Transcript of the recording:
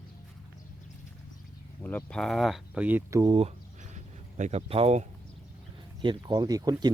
โหระพา ผักอีตู่ ใบกะเพรา เฮ็ดของที่คนกิน